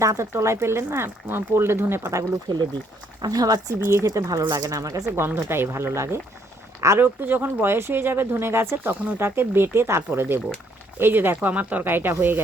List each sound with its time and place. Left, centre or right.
0.0 s speech: right
2.5 s speech: right
3.2 s speech: right
3.8 s speech: right
4.4 s speech: right
5.1 s speech: right
7.0 s speech: right